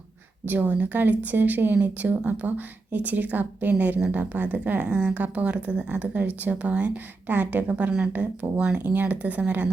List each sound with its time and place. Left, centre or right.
0.4 s speech: right
7.3 s speech: right
8.8 s speech: right